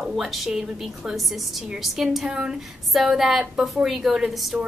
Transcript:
What shade would be closest to your skin tone so that before you go to the store